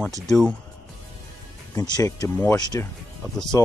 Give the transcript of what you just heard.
Want to do, you can check the moisture of the soil.